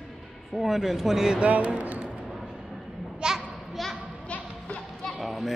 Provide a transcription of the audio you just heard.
$428? Yeah. Oh man.